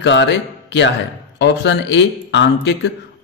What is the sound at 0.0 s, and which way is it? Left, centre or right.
A man's voice, left.